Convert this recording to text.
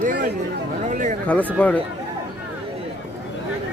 Kalasapadu.